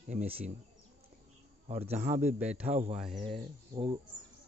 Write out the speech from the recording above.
ये मशीन। और जहाँ भी बैठा हुआ है वो।